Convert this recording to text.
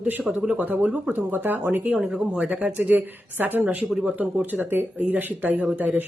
উদ্দেশ্যে কতগুলো কথা বলবো। প্রথম কথা, অনেকেই অনেক রকম ভয় দেখাচ্ছে যে স্যাটার্ন রাশি পরিবর্তন করছে, তাতে এই রাশির তাই হবে, তাই রাশি।